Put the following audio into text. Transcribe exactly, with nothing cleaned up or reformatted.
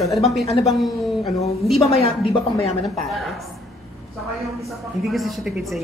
Ano bang, pin- ano bang, ano, hindi ba maya, hindi ba pang mayaman ng pares? Hindi kasi siya tipid sa.